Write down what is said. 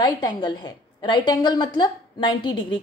Right angle है। Right angle मतलब 90 degree.